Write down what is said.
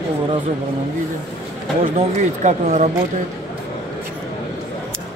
В полуразобранном виде. Можно увидеть, как он работает.